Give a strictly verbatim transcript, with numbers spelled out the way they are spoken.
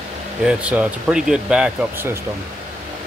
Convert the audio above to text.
It's, uh, it's a pretty good backup system.